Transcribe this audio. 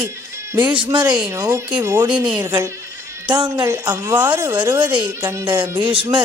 பீஷ்மரை நோக்கி ஓடினீர்கள். தாங்கள் அவ்வாறு வருவதை கண்ட பீஷ்மர்.